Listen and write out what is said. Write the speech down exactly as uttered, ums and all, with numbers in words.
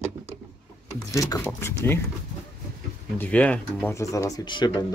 Dwie kwoczki. Dwie, może zaraz i trzy będą.